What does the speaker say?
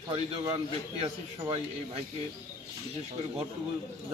সহৃদয়বান ব্যক্তি আছি সবাই এই ভাইকে বিশেষ করে ঘরটুকু।